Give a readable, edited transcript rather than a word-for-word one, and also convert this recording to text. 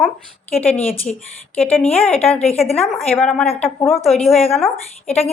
কেটে নিয়েছি। কেটে নিয়ে এটা রেখে দিলাম। এবার আমার একটা পুরো তৈরি হয়ে গেল। এটা।